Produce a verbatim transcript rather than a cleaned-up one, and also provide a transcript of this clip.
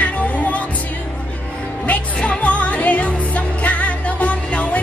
I don't want to make someone else some kind of unknowing.